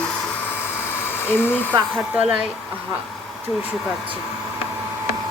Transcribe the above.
এমনি পাখার তলায় চুল শুকাচ্ছি।